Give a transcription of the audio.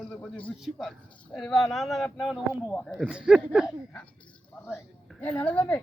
கொஞ்சம் ருச்சி பாரு. சரி வா, நான் தான் கட்டினேன், வந்து ஊம்புவா. ஏ நல்ல தம்பி.